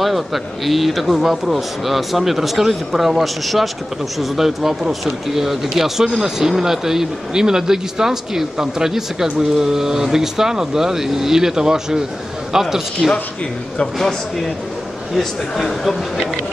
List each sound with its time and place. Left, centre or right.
0.0 s speech: centre